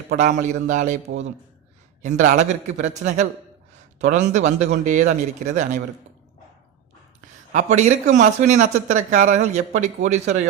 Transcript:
ஏற்படாமல் இருந்தாலே போதும் என்ற அளவிற்கு பிரச்சனைகள் தொடர்ந்து வந்து கொண்டே தான் இருக்கிறது அனைவருக்கும். அப்படி இருக்கும் அஸ்வினி நட்சத்திரக்காரர்கள் எப்படி கோடீஸ்வர